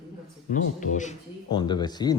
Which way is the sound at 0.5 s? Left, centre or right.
Left.